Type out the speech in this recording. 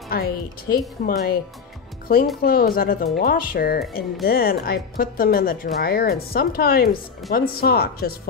I take my clean clothes out of the washer and then I put them in the dryer, and sometimes one sock just